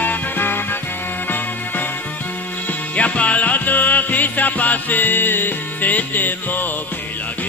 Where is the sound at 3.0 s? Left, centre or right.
Left.